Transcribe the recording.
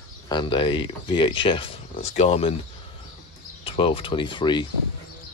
And a VHF, that's Garmin 1223.